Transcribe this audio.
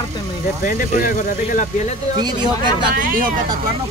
Depende, porque acordate que la piel es de Sí, dijo que tatuar no.